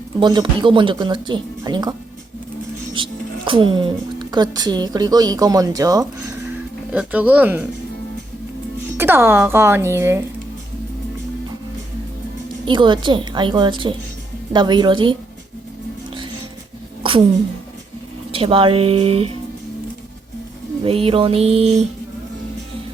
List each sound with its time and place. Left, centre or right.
0.2 s speech: centre
9.0 s speech: centre
12.6 s speech: centre
17.0 s a sound: centre
18.3 s speech: right
20.8 s speech: right